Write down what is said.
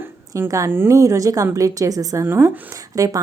ఇంకా అన్నీ ఈరోజే కంప్లీట్ చేసేసాను. రేపు.